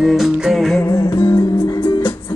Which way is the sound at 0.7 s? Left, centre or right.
Left.